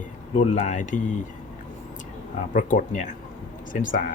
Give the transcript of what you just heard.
ลวดลายที่ ปรากฏเนี่ย เส้นสาย